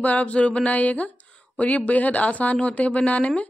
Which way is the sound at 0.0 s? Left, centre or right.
Left.